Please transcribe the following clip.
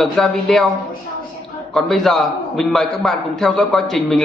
Được ra video. Còn bây giờ mình mời các bạn cùng theo dõi quá trình mình.